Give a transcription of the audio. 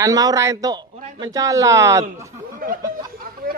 Kan mau ra entuk mencolot.